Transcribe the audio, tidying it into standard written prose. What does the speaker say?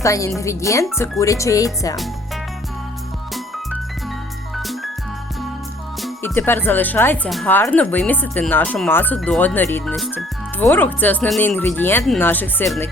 Останній інгредієнт – це куряче яйце. І тепер залишається гарно вимісити нашу масу до однорідності. Творог – це основний інгредієнт наших сирників.